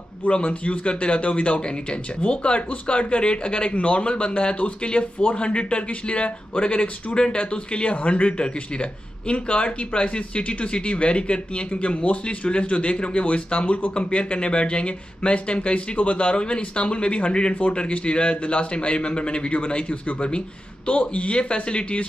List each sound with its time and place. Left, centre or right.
0.3 s a man's voice: left
19.5 s a man's voice: left